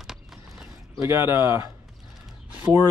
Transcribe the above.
We got 4